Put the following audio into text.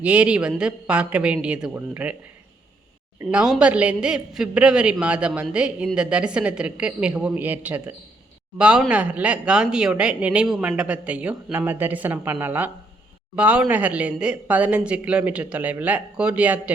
ஏரி வந்து பார்க்க வேண்டியது ஒன்று. நவம்பர்லேருந்து பிப்ரவரி மாதம் வந்து இந்த தரிசனத்திற்கு மிகவும் ஏற்றது. பாவ்நகரில் காந்தியோட நினைவு மண்டபத்தையும் நம்ம தரிசனம் பண்ணலாம். பாவ்நகர்லேருந்து 15 கிலோமீட்டர் தொலைவில் கோடியார்.